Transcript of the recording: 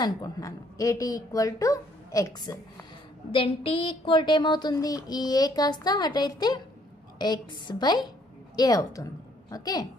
అనుకుంటున్నాను. AT equal to X. Then T equal to ఏమవుతుంది? ఈ ఏ కాస్త అటైతే ఎక్స్ బై ఏ అవుతుంది. ఓకే.